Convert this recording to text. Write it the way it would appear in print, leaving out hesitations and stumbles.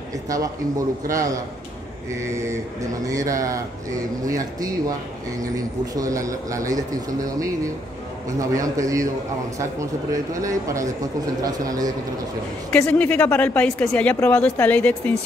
Estaba involucrada de manera muy activa en el impulso de la ley de extinción de dominio, pues nos habían pedido avanzar con ese proyecto de ley para después concentrarse en la ley de contrataciones. ¿Qué significa para el país que se haya aprobado esta ley de extinción?